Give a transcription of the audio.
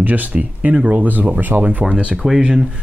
Just the integral, this is what we're solving for in this equation.